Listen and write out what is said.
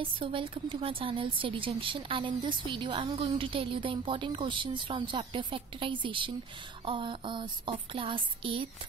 So welcome to my channel Study Junction, and in this video I'm going to tell you the important questions from chapter factorization of class 8th.